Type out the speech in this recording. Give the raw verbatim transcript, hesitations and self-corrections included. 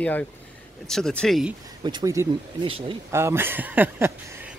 To the T, which we didn't initially. Um,